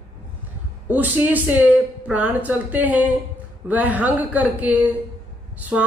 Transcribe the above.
उसी से प्राण चलते हैं। वह हंग करके।